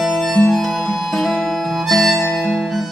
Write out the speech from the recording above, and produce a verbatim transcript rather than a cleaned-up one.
(no speech)